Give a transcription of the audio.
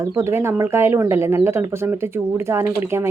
അത് പൊതുവേ നമ്മൾക്കായാലും ഉണ്ടല്ലേ, നല്ല തണുപ്പ് സമയത്ത് ചൂട് സാധനം കുടിക്കാൻ.